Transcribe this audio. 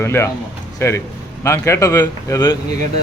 இல்லையா? சரி, நான் கேட்டது எது? நீங்கள் கேட்ட.